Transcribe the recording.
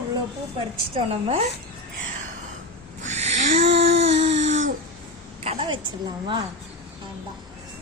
இவ்வளோ பூ பறிச்சிட்டோம் நம்ம. கடை வச்சிடலாமா? வேண்டாம்.